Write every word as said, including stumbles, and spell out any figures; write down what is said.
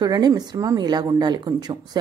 చూడండి, మిశ్రమం ఇలాగ ఉండాలి, కొంచెం.